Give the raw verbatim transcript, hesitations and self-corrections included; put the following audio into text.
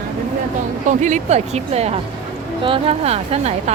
เพื่อนๆตรงตรงที่ลิฟต์เปิดคลิปเลยอะค่ะ ก็ถ้าหากท่านไหนตาม